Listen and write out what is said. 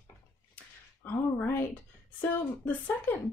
All right, so the second